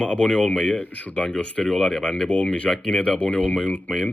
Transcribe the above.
Abone olmayı, şuradan gösteriyorlar ya, bende bu olmayacak. Yine de abone olmayı unutmayın.